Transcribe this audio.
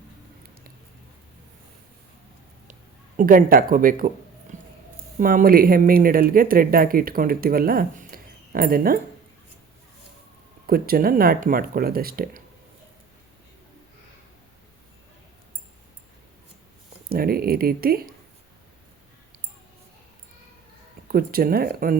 ಗಂಟು ಹಾಕ್ಕೋಬೇಕು. ಮಾಮೂಲಿ ಹೆಮ್ಮಿಂಗ್ ನಿಡಲ್ಗೆ ಥ್ರೆಡ್ ಹಾಕಿ ಇಟ್ಕೊಂಡಿರ್ತೀವಲ್ಲ, ಅದನ್ನು ಕುಚ್ಚನ್ನು ನಾಟ್ ಮಾಡ್ಕೊಳ್ಳೋದಷ್ಟೆ. ನೋಡಿ, ಈ ರೀತಿ ಕುಚ್ಚನ್ನು ಒಂದು.